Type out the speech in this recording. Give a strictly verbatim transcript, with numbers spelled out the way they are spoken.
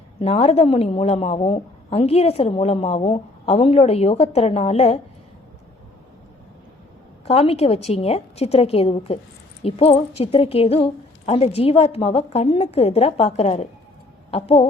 நாரதமுனி மூலமாகவும் அங்கீரசர் மூலமாகவும் அவங்களோட யோகத்திறனால காமிக்க வச்சிங்க சித்திரகேதுவுக்கு. இப்போது சித்திரகேது அந்த ஜீவாத்மாவை கண்ணுக்கு எதிராக பார்க்குறாரு. அப்போது.